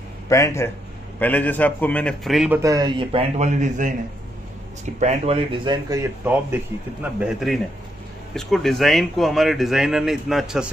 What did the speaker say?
Pant है, पहले जैसे आपको मैंने फ्रिल बताया, ये पैंट वाली डिज़ाइन है। इसकी पैंट वाली डिज़ाइन का ये टॉप देखिए कितना बेहतरीन है। इसको डिज़ाइन को हमारे डिज़ाइनर ने इतना अच्छा।